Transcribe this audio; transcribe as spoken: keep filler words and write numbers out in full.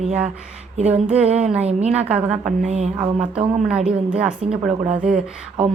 சரியா? இதை வந்து நான் என் மீனாக்காக தான் பண்ணேன். அவள் மற்றவங்க முன்னாடி வந்து அசிங்கப்படக்கூடாது. அவள்.